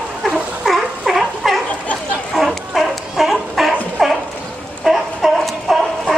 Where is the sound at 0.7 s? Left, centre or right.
Centre.